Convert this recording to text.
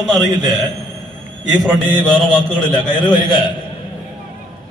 അറിയില്ലേ? ഈ ഫ്രണ്ട് വേറെ വാക്കുകളില്ല, കയറി വരിക.